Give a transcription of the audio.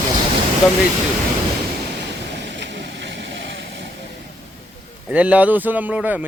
മൊത്തം വേസ്റ്റ്. ഇതെല്ലാ ദിവസവും നമ്മളിവിടെ.